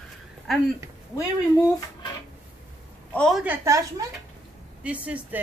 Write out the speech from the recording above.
And we remove all the attachment. This is the